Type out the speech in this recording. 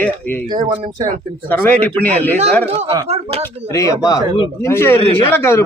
ಒಂದ್ ನಿಮಿಷ ಹೇಳ್ತೀನಿ. ಸರ್ವೆ ಟಿಪ್ಪಣಿಯಲ್ಲಿ ಸರ್, ರೀ ಅಬ್ಬಾ, ನಿಮಿಷ ಇರ್ರಿ, ಹೇಳಕ್ಕಾದ್ರು.